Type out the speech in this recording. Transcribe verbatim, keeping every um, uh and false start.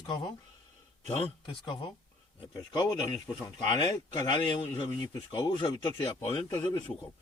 Pyskową? Co? Pyskową? Pyskowo do mnie z początku, ale kazali jemu, żeby nie pyskował, żeby to, co ja powiem, to żeby słuchał.